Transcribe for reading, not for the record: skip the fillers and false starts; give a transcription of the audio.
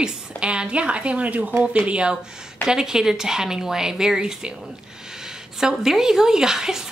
And yeah, I think I'm gonna do a whole video dedicated to Hemingway very soon. So there you go, you guys.